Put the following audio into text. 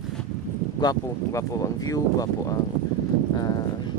Gwapo, gwapo ang view, gwapo ang